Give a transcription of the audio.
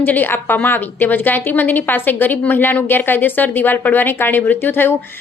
આપવામાં આવી. તેમજ ગાયત્રી મંદિરની પાસે ગરીબ મહિલાનું ગેરકાયદેસર દિવાલ પડવાને કારણે મૃત્યુ થયું.